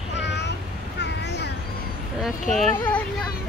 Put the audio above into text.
Okay.